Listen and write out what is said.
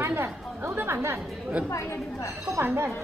Pandan. Oh, udah pandan. Kok pandan?